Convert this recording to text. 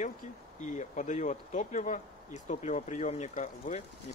И подает топливо из топливоприемника в